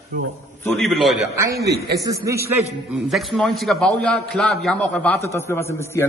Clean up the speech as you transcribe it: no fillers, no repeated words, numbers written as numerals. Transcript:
So, liebe Leute, eigentlich, es ist nicht schlecht. 96er Baujahr, klar, wir haben auch erwartet, dass wir was investieren.